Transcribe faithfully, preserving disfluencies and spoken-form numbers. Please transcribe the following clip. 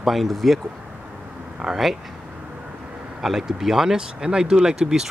Buying the vehicle. All right. I like to be honest, and I do like to be